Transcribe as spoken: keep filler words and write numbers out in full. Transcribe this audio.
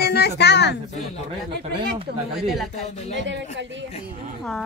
No estaban. Los terrenos, la alcaldía. De la alcaldía. Ah.